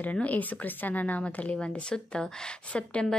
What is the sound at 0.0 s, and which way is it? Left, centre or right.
A woman's voice, left.